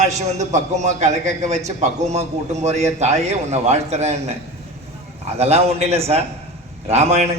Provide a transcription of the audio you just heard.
வந்து பக்குவமாக கதை கேட்க வச்சு பக்குவமாக கூட்டும் போறிய தாயே உன்னை வாழ்த்துறேன்னு. அதெல்லாம் ஒன்றும் இல்லை சார். ராமாயணம்.